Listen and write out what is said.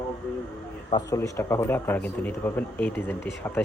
45 টাকা হলে আপনারা কিন্তু নিতে পারবেন এই ডিজাইনটি। 27।